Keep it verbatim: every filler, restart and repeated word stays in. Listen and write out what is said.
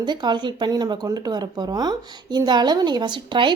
வந்து கால்குலேட் பண்ணி நம்ம கொண்டுட்டு வர போகிறோம். இந்த அளவு நீங்கள் ஃபஸ்ட்டு ட்ரை.